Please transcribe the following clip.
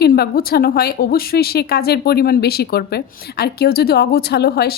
কিংবা গুছানো হয়, অবশ্যই সে কাজের পরিমাণ বেশি করবে। আর কেউ যদি অগোছালো হয়,